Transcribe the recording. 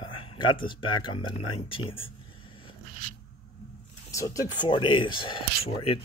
Got this back on the 19th. So it took 4 days for it